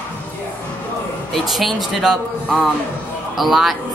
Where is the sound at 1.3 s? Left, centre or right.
Centre.